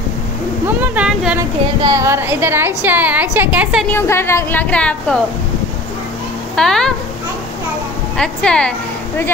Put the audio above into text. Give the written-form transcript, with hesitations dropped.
मोहम्मद आन जो है ना खेल रहा है और इधर आयशा है। आयशा, कैसा न्यू घर लग रहा है आपको? हाँ, अच्छा है।